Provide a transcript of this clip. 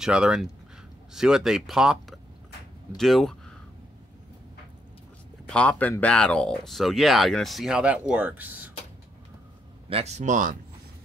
Other and see what they pop, do, pop and battle. So yeah, you're going to see how that works next month.